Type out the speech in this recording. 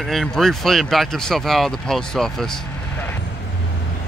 And briefly and backed himself out of the post office.